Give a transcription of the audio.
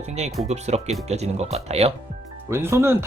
굉장히 고급스럽게 느껴지는 것 같아요. 왼손은